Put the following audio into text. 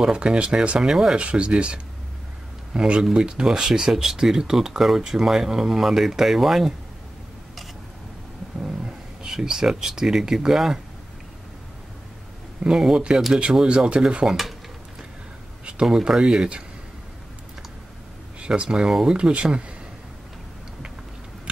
Конечно, я сомневаюсь, что здесь может быть 264. Тут, короче, Made in Taiwan. 64 гига. Ну вот я для чего взял телефон, чтобы проверить. Сейчас мы его выключим.